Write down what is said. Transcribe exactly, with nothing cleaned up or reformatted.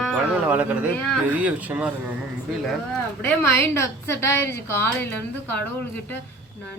குழந்தைகளை வளர்க்குறது பெரிய விஷயமா இருக்கு, முடியல. அப்படியே மைண்ட் அப்செட் ஆயிருச்சு. காலையில இருந்து கடவுள்கிட்ட.